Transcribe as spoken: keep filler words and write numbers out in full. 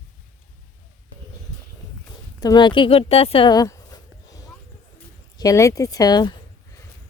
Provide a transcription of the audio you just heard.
তোমরা কি করতেছ? খেলাইতেছ?